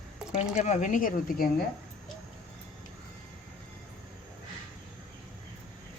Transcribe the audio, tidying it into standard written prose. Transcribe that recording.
கொஞ்சமாக வினிகர் ஊற்றிக்கோங்க.